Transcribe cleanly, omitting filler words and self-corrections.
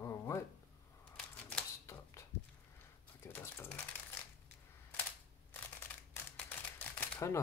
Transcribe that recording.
Oh, what? I messed up. Okay, that's better. It's kind of